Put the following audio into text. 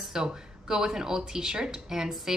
So go with an old t-shirt and save.